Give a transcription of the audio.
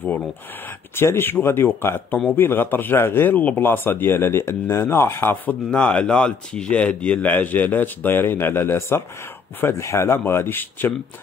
Volant. بالتالي شنو غادي يوقع؟ الطوموبيل غترجع غير للبلاصه ديالها، لأننا حافظنا على الاتجاه ديال العجلات دايرين على اليسار، وفي هذه الحالة ما غاديش تتم.